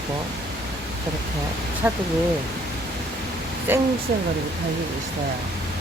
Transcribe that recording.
저렇게 차들이 쌩쌩거리고 달리고 있어요.